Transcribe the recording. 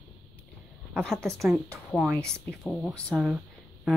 I've had this drink twice before, so.